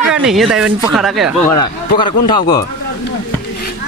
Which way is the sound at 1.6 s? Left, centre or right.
Centre.